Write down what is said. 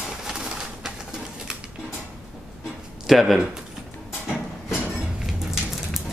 Devin.